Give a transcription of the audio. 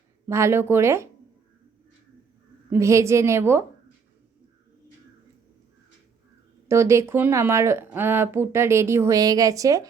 ভালো করে ভেজে নেব। তো দেখুন আমার পুরটা রেডি হয়ে গেছে।